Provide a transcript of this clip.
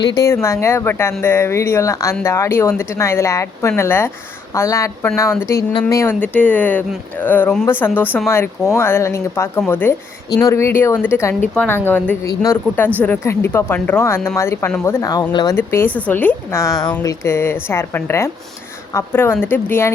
சொல்லிகிட்டே இருந்தாங்க. பட் அந்த வீடியோலாம், அந்த ஆடியோ வந்துட்டு நான் இதில் ஆட் பண்ணலை. அதெல்லாம் ஆட் பண்ணால் வந்துட்டு இன்னுமே வந்துட்டு ரொம்ப சந்தோஷமாக இருக்கும். அதில் நீங்கள் பார்க்கும்போது. இன்னொரு வீடியோ வந்துட்டு கண்டிப்பாக நாங்கள் வந்து இன்னொரு கூட்டாஞ்சோறு கண்டிப்பாக பண்ணுறோம். அந்த மாதிரி பண்ணும்போது நான் அவங்கள வந்து பேச சொல்லி நான் உங்களுக்கு ஷேர் பண்ணுறேன். அப்புறம் வந்துட்டு பிரியாணி.